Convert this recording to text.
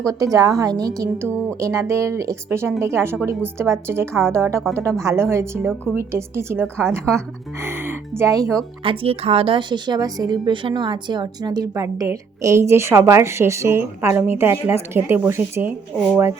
করতে যাওয়া হয়নি, কিন্তু এনাদের এক্সপ্রেশন দেখে আশা করি বুঝতে পারছো যে খাওয়া দাওয়াটা কতটা ভালো হয়েছিল, খুবই টেস্টি ছিল খাওয়া দাওয়া। যাই হোক, আজকে খাওয়া দাওয়া শেষে আবার সেলিব্রেশনও আছে অর্চনাদির বার্থডের। এই যে সবার শেষে পারমিতা অ্যাট লাস্ট খেতে বসেছে, ও।